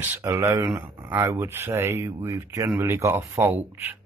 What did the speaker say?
Alone, I would say we've generally got a fault.